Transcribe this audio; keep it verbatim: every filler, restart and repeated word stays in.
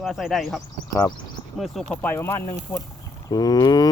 ว่าใส่ได้ครับ ครับ มือสุกเข้าไปประมาณหนึ่งฟุต อืม